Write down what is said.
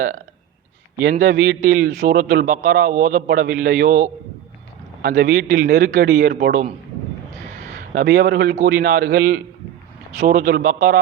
எந்த வீட்டில் சூரத்துல் பக்கரா ஓதப்படவில்லையோ அந்த வீட்டில் நெருக்கடி ஏற்படும். நபி அவர்கள் கூறினார்கள், சூரத்துல் பக்கரா.